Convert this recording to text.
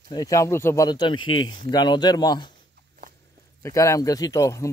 Deci am vrut să vă arătăm și Ganoderma pe care am găsit-o în